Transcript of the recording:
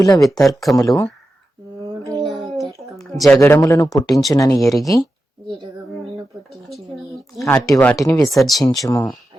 వితర్కములు మూఢుల వితర్కములు జగడములను పుట్టించునని ఎరిగి జగడములను పుట్టించునని ఎరిగి అట్టి వాటిని విసర్జించుము.